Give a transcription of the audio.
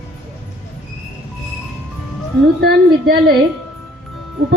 नूतन विद्यालय.